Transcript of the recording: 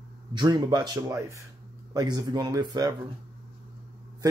Dream about your life, like as if you're going to live forever.